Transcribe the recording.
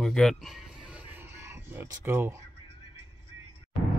We're good. Let's go.